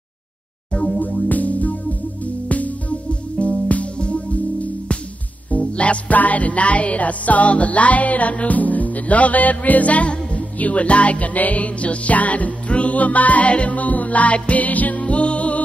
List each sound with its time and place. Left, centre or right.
0.7 s music: left
1.0 s music: left
5.6 s music: left